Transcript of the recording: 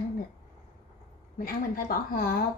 Được. Mình ăn mình phải bỏ hột.